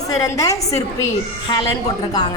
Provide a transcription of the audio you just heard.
சிறந்த சிற்பி ஹேலன் போட்டிருக்காங்க.